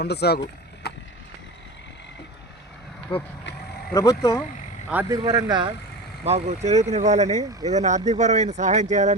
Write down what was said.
దొండ సాగు. ప్రభుత్వం ఆర్థికపరంగా మాకు చేయూతనివ్వాలని, ఏదైనా ఆర్థికపరమైన సహాయం చేయాలని.